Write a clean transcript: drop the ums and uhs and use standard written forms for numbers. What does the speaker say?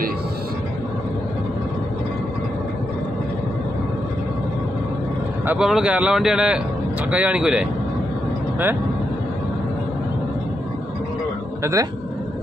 അപ്പൊ നമ്മൾ കേരള വണ്ടിയാണ് കൈ കാണിക്കൂലേ? എത്ര?